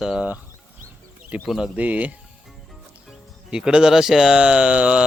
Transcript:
टिपून अगदी इकडे जरा.